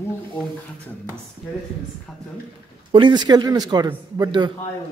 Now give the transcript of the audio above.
Wool on cotton. The skeleton is cotton. Only the skeleton is cotton, but the...